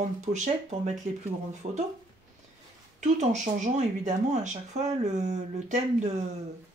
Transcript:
Pochettes pour mettre les plus grandes photos, tout en changeant évidemment à chaque fois le thème de.